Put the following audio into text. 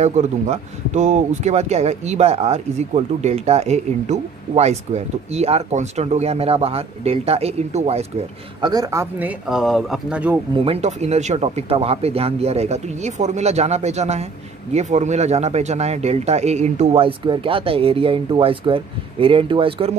कर दूंगा तो उसके बाद क्या आएगा, E by R is equal to delta A into Y square। तो E R constant हो गया मेरा बाहर, delta A into Y square। अगर आपने अपना जो moment of inertia topic था वहाँ पे ध्यान दिया रहेगा तो ये फॉर्मूला जाना पहचाना है, ये फॉर्मूला जाना पहचाना है। Delta A into Y square क्या आता है, area into Y square, area into Y square।